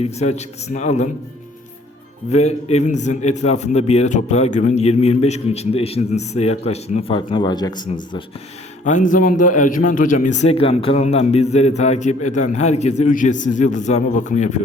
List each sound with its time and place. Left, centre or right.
0.0 s a man's voice: left
2.3 s a man's voice: left
8.8 s a man's voice: left